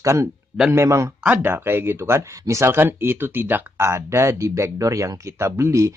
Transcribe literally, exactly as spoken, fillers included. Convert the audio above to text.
Kan dan memang ada kayak gitu kan. Misalkan itu tidak ada di backdoor yang kita beli.